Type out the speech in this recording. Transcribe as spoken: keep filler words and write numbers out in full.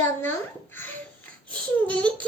Canım. Şimdilik.